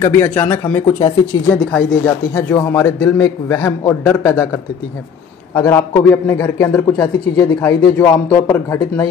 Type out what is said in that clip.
कभी अचानक हमें कुछ ऐसी चीज़ें दिखाई दे जाती हैं जो हमारे दिल में एक वहम और डर पैदा कर देती हैं। अगर आपको भी अपने घर के अंदर कुछ ऐसी चीज़ें दिखाई दे जो आमतौर पर घटित नहीं।